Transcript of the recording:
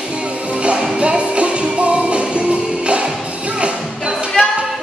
That's what you want to do.